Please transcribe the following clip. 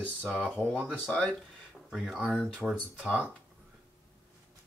This hole on the side, bring your iron towards the top.